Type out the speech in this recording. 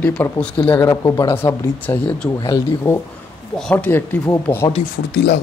Purpose के लिए अगर आपको बड़ा सा ब्रीड चाहिए जो हेल्दी हो, बहुत ही एक्टिव हो, बहुत ही फुर्तीला।